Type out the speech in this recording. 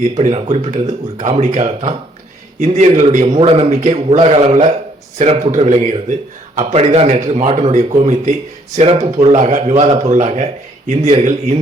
இப்படி நான் குறிப்பிட்டது ஒரு காமெடிக்காகத்தான். இந்தியர்களுடைய மூட நம்பிக்கை உலக அளவில் சிறப்புற்று விளங்குகிறது. அப்படிதான் நேற்று மாட்டினுடைய கோமியத்தை சிறப்பு பொருளாக, விவாத பொருளாக இந்தியர்கள்.